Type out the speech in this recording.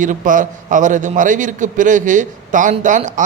இருப்பார். அவரது மறைவிற்கு பிறகு தான் தான்.